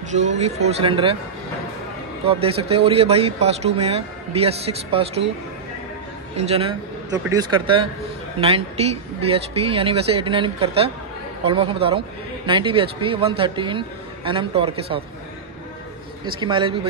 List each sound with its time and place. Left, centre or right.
0.1 s speech: centre
2.2 s speech: centre
6.3 s speech: centre
16.3 s speech: centre